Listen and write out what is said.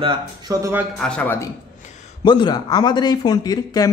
শতভাগ আশাবাদী। বন্ধুরা, আমাদের এই ফোনটির ক্যামেরা।